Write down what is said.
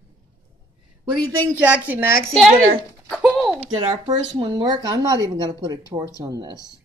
What do you think, Jaxie Maxie? Very cool. Did our first one work? I'm not even going to put a torch on this.